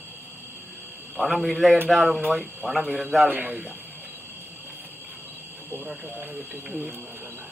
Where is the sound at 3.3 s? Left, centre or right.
Right.